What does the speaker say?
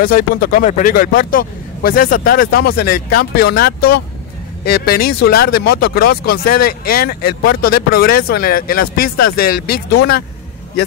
Progresohoy.com, el periódico del puerto. Pues esta tarde estamos en el campeonato peninsular de motocross con sede en el puerto de Progreso, en las pistas del Big Duna. Y